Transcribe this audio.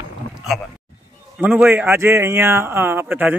આભાર. મનુભાઈ, આજે અહીંયા આપણે ધાજન.